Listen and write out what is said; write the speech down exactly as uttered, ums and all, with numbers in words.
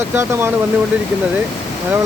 വെള്ളച്ചാട്ടമാണ് വന്നുകൊണ്ടിരിക്കുന്നത്. മലവെള്ള.